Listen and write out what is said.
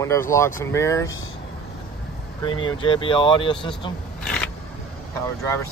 Windows, locks, and mirrors. Premium JBL audio system. Power driver.